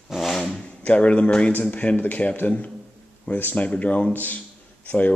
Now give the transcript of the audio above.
Got rid of the Marines and pinned the captain with sniper drones, fire.